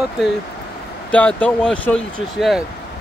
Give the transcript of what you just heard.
Something that I don't want to show you just yet.